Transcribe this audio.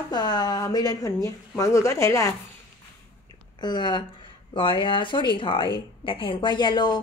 Mylene Huỳnh nha. Mọi người có thể là gọi số điện thoại đặt hàng qua Zalo.